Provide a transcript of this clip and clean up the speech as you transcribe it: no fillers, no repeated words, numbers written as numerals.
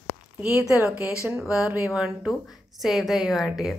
Give the location where we want to save the URDF.